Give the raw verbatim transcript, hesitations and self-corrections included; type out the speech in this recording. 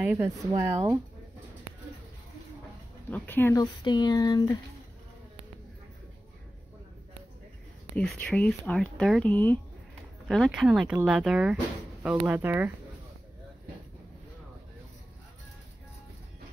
As well. Little candle stand. These trees are thirty. They're like kind of like leather, faux leather.